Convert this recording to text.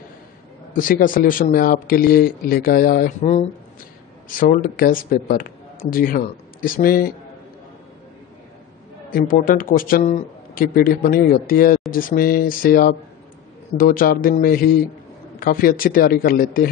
उसी का सलूशन मैं आपके लिए लेकर आया हूँ, sold gas paper. जी हाँ, इसमें इम्पोर्टेंट क्वेश्चन की पीडीएफ बनी हुई होती है जिसमें से आप 2-4 दिन में ही काफ़ी अच्छी तैयारी कर लेते हैं।